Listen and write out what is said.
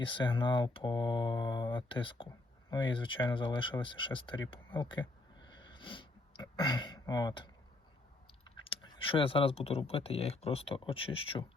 І сигнал по тиску. Ну і, звичайно, залишилися ще старі помилки. От. Що я зараз буду робити? Я їх просто очищу.